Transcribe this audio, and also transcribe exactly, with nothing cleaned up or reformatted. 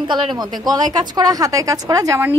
কালারের মধ্যে গলায় কাজ করা, হাতায় কাজ করা, জামার।